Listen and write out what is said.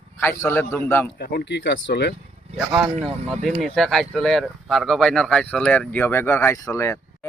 খাই চলে দুমদাম। এখন কি কাজ চলে? এখন নদীর নিচে খাই চলে, পার্গবাইনের খাই চলে, জিও ব্যাগের খাই চলে।